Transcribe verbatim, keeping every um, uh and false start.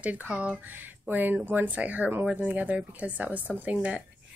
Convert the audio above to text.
Did call when one site hurt more than the other because that was something that